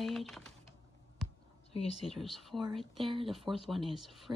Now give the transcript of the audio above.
So you see there's four right there. The fourth one is free.